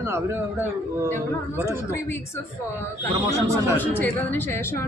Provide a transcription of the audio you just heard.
അവര് അവിടെ ഞങ്ങൾ almost 2-3 weeks of promotion ചെയ്തതിന് ശേഷമാണ്.